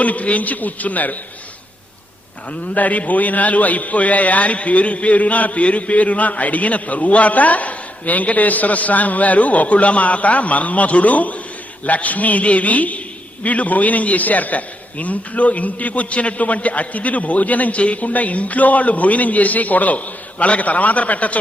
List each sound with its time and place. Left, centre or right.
0.0 s a man's voice: left
2.5 s a man's voice: left